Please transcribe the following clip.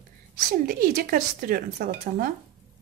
Şimdi iyice karıştırıyorum salatamı.